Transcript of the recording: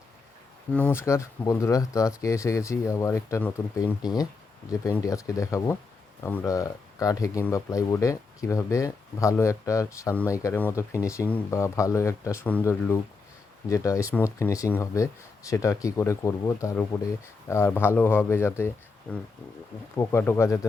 নমস্কার বন্ধুরা, তো আজকে এসে গেছি আবার একটা নতুন পেইন্ট নিয়ে। যে পেইন্টটি আজকে দেখাবো আমরা কাঠে কিংবা প্লাইউডে কিভাবে ভালো একটা সানমাইকারের মতো ফিনিশিং বা ভালো একটা সুন্দর লুক, যেটা স্মুথ ফিনিশিং হবে, সেটা কি করে করব, তার উপরে আর ভালোভাবে যাতে পোকা টোকা যাতে।